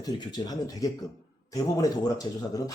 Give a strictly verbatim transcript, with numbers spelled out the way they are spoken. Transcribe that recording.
배터리 교체를 하면 되게끔 대부분의 도어락 제조사들은.